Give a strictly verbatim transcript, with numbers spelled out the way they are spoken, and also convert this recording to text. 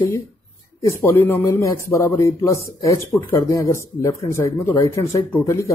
चाहिए। इस पॉलिनोमियल में x बराबर a plus H put कर दें अगर left hand side में, तो right hand side totally.